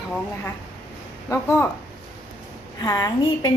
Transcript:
ท้องนะคะ แล้วก็ หางนี่เป็น